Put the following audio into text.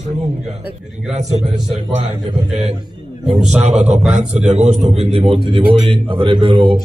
Lunga, vi ringrazio per essere qua, anche perché è un sabato a pranzo di agosto, quindi molti di voi avrebbero